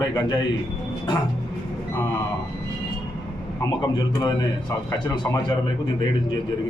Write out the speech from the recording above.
గంజాయి అమ్మకం జరుగుతున్నదనే ఖచ్చితంగా సమాచారం మేరకు దీన్ని రైడ్ చేయడం జరిగింది.